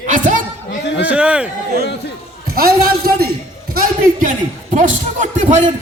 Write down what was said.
আছেন? Khai rajniti, khai bigyani, proshno korte paren.